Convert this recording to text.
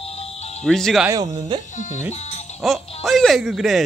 의지가 아예 없는데? 이미? 어? 아이고 아이고 그래.